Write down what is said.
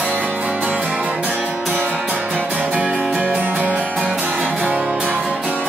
(no speech)